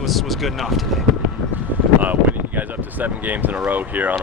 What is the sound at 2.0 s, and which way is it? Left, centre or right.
Speech, right.